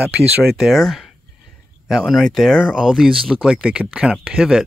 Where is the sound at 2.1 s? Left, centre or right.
Centre.